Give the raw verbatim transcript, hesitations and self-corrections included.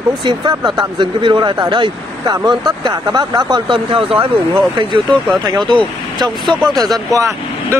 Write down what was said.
Cũng xin phép là tạm dừng cái video này tại đây. Cảm ơn tất cả các bác đã quan tâm theo dõi và ủng hộ kênh YouTube của Thành Auto trong suốt quãng thời gian qua. Đừng